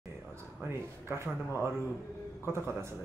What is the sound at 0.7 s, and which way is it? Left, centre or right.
Speech, right.